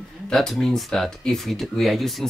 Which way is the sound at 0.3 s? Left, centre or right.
Centre.